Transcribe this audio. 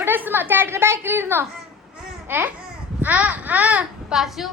ഇവിടെ ചേട്ടന്റെ ബാക്കിലിരുന്നോ? ആ ആ പശു.